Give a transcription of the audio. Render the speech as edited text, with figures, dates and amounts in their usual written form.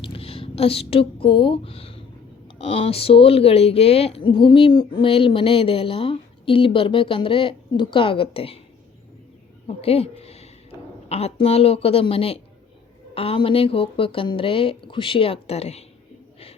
ಅಷ್ಟಕ್ಕೂ ಸೋಲ್ಗಳಿಗೆ ಭೂಮಿ ಮೇಲೆ ಮನೆ ಇದೆಯಲ್ಲ, ಇಲ್ಲಿ ಬರಬೇಕಂದ್ರೆ ದುಃಖ ಆಗುತ್ತೆ. ಓಕೆ, ಆತ್ಮಲೋಕದ ಮನೆ, ಆ ಮನೆಗೆ ಹೋಗ್ಬೇಕಂದ್ರೆ ಖುಷಿ ಆಗ್ತಾರೆ.